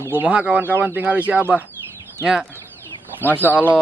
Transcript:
Kumaha kawan-kawan tinggal si Abah. Nya. Masya Allah.